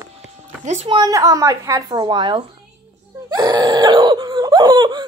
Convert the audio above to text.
This one, I've had for a while.